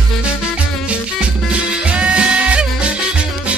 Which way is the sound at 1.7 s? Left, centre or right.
Right.